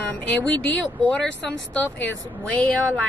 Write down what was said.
And we did order some stuff as well.